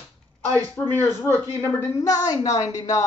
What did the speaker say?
Ice Premier's rookie number to 999.